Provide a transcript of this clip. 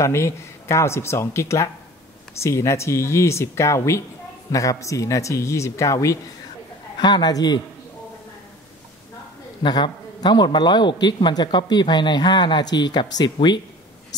ตอนนี้ 92 กิกละ 4 นาที 29 วินะครับ 4 นาที 29 วิ 5 นาทีนะครับ ทั้งหมดมัน106 กิก มันจะ Copy ภายใน 5 นาทีกับ 10 วิ